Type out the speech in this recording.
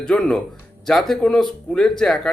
জন্য, যাতে কোনো স্কুলের যে